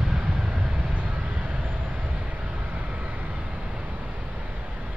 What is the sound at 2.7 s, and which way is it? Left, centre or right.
Vehicle, right.